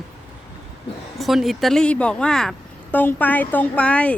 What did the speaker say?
คนอิตาลีบอกว่าตรงไปตรงไป